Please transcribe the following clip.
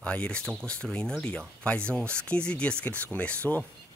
Aí eles estão construindo ali, ó. Faz uns 15 dias que eles começou.